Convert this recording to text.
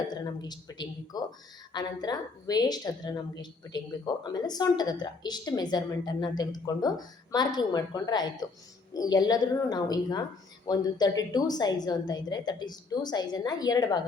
ಹತ್ರ ನಮಗೆ ಎಷ್ಟು ಫಿಟ್ಟಿಂಗ್ ಬೇಕು, ಆನಂತರ ವೇಸ್ಟ್ ಹತ್ರ ನಮಗೆ ಎಷ್ಟು ಫಿಟ್ಟಿಂಗ್ ಬೇಕು, ಆಮೇಲೆ ಸೊಂಟದ ಹತ್ರ ಇಷ್ಟು ಮೆಜರ್ಮೆಂಟನ್ನು ತೆಗೆದುಕೊಂಡು ಮಾರ್ಕಿಂಗ್ ಮಾಡಿಕೊಂಡ್ರೆ ಆಯಿತು. ಎಲ್ಲದ್ರೂ ನಾವು ಈಗ ಒಂದು 32 ಸೈಜು ಅಂತ ಇದ್ದರೆ 32 ಸೈಜನ್ನು ಎರಡು ಭಾಗ.